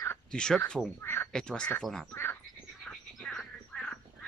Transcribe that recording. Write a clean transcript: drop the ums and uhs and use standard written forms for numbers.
die Schöpfung etwas davon hat.